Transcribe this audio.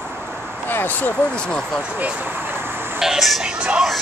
Ah, shit, fuck this motherfucker.